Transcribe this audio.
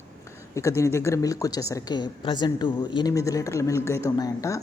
ఇక దీని దగ్గర మిల్క్ వచ్చేసరికి ప్రజెంట్ 8 లీటర్ల మిల్క్ అయితే ఉన్నాయంట.